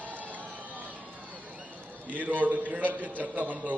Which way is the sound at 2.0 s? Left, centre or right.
Right.